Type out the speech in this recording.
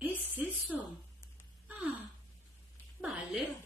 ¿Es eso? Ah, vale.